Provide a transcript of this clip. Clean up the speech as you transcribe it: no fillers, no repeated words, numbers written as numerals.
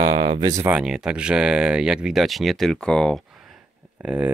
Wyzwanie. Także jak widać nie tylko